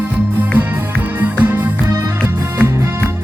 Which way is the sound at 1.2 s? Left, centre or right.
Right.